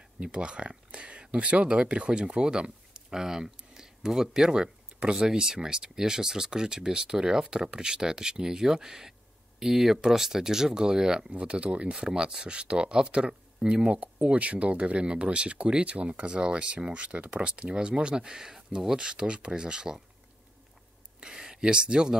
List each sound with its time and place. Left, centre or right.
0.2 s speech: right
12.0 s speech: centre
13.9 s speech: right
21.2 s a sound: centre